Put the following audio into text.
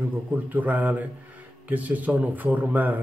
Culturale che si sono formati.